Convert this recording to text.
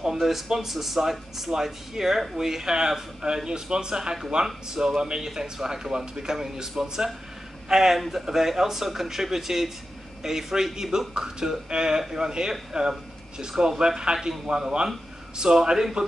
On the sponsor side slide here, we have a new sponsor, HackerOne. So many thanks for HackerOne to becoming a new sponsor. And they also contributed a free ebook to everyone here, which is called Web Hacking 101. So I didn't put